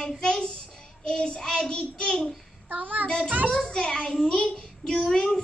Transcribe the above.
Face is editing. The tools that I need during.